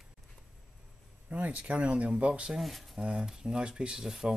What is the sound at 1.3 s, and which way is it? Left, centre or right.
Speech, right.